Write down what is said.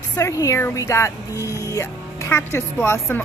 So here we got the Cactus Blossom.